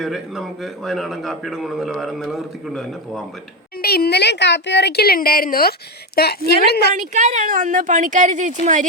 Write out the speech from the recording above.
വരെ നമുക്ക് വയനാടൻ കാപ്പിയുടെ ഗുണനിലവാരം നിലനിർത്തിക്കൊണ്ട് തന്നെ പോകാൻ പറ്റും. ഇന്നലെയും കാപ്പി പറിക്കലുണ്ടായിരുന്നു. ഇവിടെ പണിക്കാരാണ് വന്നത്, പണിക്കാർ ചേച്ചിമാര്.